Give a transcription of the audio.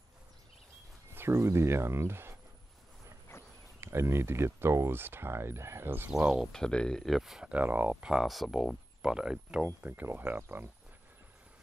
Through the end. I need to get those tied as well today, if at all possible, but I don't think it'll happen.